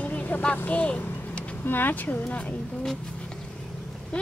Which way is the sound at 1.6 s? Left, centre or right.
Left.